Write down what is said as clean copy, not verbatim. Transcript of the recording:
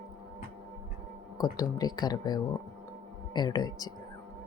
ಕೊತ್ತಂಬರಿ, ಕರಿಬೇವು ಎರಡು ಹೆಚ್ಚಿ.